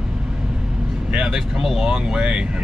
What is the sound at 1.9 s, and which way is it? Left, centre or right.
Speech, right.